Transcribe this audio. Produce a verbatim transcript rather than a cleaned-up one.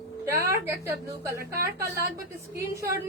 Dark একটা blue colour. কার কার লাগবে একটা স্ক্রিনশট।